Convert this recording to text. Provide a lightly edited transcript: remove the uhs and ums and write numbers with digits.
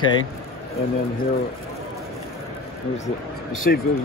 And then here's the, you see.